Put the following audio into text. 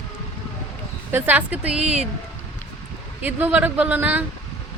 আজকে তো ঈদ, ঈদ মুবারক বলো না।